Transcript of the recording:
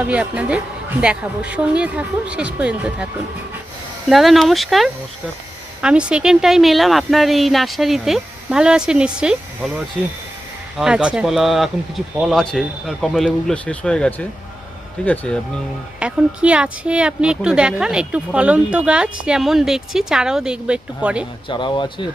সবই আপনাদের দেখাবো। সঙ্গে থাকুন, শেষ পর্যন্ত থাকুন। দাদা নমস্কার। নমস্কার। আমি সেকেন্ড টাইম এলাম আপনার এই নার্সারিতে। ভালো আছেন নিশ্চয়ই? ভালো আছি। আর গাছপালা এখন কিছু ফল আছে, আর কমলা লেবুগুলো শেষ হয়ে গেছে। ঠিক আছে, আপনি এখন কি আছে আপনি একটু দেখান। একটু ফলন্ত গাছ যেমন দেখছি, চারাও দেখবো একটু পরে। চারাও আছে।